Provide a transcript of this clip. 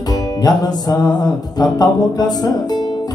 Mi-a lăsat tata o casă.